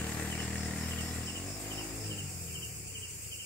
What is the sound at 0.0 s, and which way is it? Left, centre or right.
Vehicle, centre.